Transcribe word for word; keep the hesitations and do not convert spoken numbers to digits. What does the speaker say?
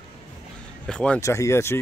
اخوان تحياتي.